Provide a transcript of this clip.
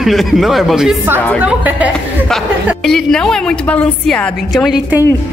Não é Balenciaga. De fato, não é. Ele não é muito balanceado, então ele tem...